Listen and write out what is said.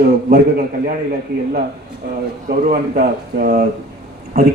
ವರ್ಗಗಳ ಕಲ್ಯಾಣ ಇಲಾಖೆ ಎಲ್ಲ ಗೌರವಾನ್ವಿತ.